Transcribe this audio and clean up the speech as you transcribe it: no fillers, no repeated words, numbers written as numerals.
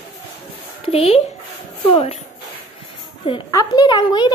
3, 4. तर आपली रांगोळी.